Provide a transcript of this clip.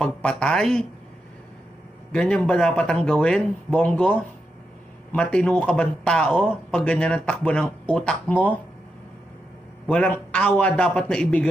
Pagpatay? Ganyan ba dapat ang gawin, Bong Go? Matino ka bang tao pag ganyan ang takbo ng utak mo? Walang awa dapat na ibigay.